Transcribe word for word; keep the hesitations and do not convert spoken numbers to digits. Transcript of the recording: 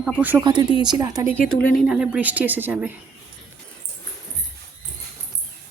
কাপড় শুকাতে দিয়েছি, তাড়াতাড়ি গিয়ে তুলে নিই, নাহলে বৃষ্টি এসে যাবে।